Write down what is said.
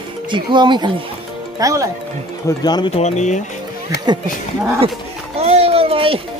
ଚିକୁ ଆଉ ମୁଇଁ ଖାଲି। କାଇଁ ବୋଲା? जान भी थोड़ा नहीं है। ଏ ମୋର୍ ଭାଇ।